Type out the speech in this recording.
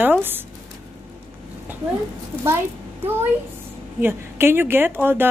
Else? Well, buy toys. Yeah. Can you get all the